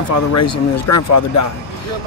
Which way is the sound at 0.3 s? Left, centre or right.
Left.